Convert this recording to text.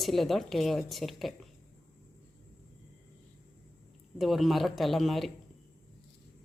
தான் கீழே வச்சுருக்கேன். இது ஒரு மரக்கலை மாதிரி.